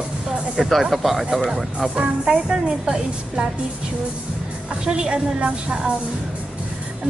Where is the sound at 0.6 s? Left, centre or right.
Centre.